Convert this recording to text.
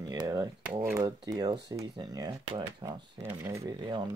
Here, like all the DLCs in here, but I can't see them. Maybe they're on.